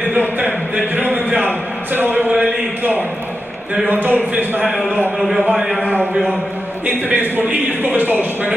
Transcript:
Idrotten, det är grunden till allt. Sen har vi våra elitlag. Där vi har Dolphins med herrar och damer och vi har Vargarna och vi har inte minst vårt IFK förstås. Men